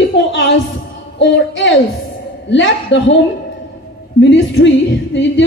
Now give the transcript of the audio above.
For us, or else let the Home Ministry, the Indian